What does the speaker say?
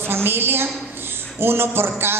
Familia, uno por cada.